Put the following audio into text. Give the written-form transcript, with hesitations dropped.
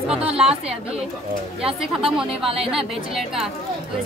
इसका तो लास्ट है अभी, यहाँ से खत्म होने वाला है ना बैचलर का। तो।